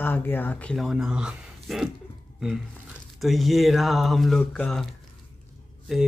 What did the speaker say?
आ गया खिलौना। तो ये रहा हम लोग का।